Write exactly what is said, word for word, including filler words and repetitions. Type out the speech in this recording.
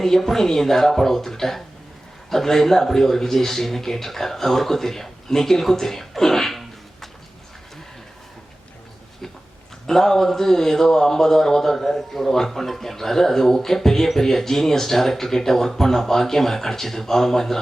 எப்படி நீ இந்த அரா படம் ஒத்துக்கிட்ட, அதில் என்ன அப்படி ஒரு விஜயஸ்ரீன்னு கேட்டிருக்காரு. அவருக்கும் தெரியும், நிக்கிலுக்கும் தெரியும். நான் வந்து ஏதோ ஐம்பதோ அறுபதோ டைரக்டரோட ஒர்க் பண்ணியிருக்கேன்றாரு. அது ஓகே, பெரிய பெரிய ஜீனியஸ் டேரக்டர் கிட்ட ஒர்க் பண்ண பாக்கியம் எனக்கு கிடச்சிது. பாலுமகேந்திரா.